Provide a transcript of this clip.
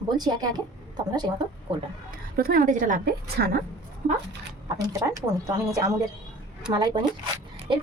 বলছি একে একে, তো আপনারা সেই মতো করবেন। প্রথমে আমাদের যেটা লাগবে ছানা, বা আপনি নিতে পারেন পনির। তো আমি নিচে আমুলের মালাই পনির। এর।